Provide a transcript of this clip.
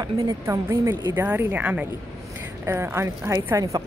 من التنظيم الإداري لعملي. أنا هاي ثاني فقرة.